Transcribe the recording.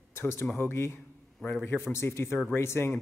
Toasted Mohogi, right over here from Safety Third Racing. And